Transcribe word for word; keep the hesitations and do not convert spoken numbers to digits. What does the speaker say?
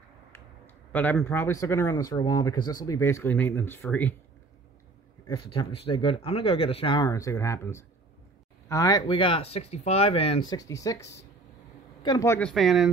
But I'm probably still gonna run this for a while because this will be basically maintenance free if the temperatures stay good. I'm gonna go get a shower and see what happens. All right, we got sixty-five and sixty-six. Gonna plug this fan in.